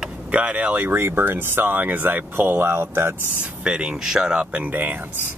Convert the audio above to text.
Got Ellie Reburn's song as I pull out. That's fitting. Shut Up and Dance.